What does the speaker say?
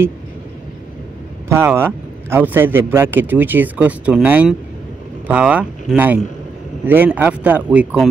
Power outside the bracket, which is equals to 9 power 9. Then after we